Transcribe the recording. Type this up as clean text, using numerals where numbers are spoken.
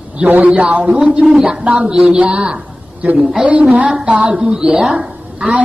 Dồi dào lúa chín gặt đam về nhà, chừng ấy mới hát ca vui vẻ. Ai.